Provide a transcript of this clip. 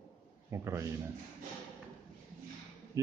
України.